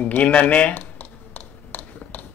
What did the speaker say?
गिनने।